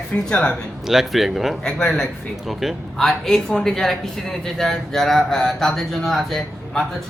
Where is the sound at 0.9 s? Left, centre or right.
Centre.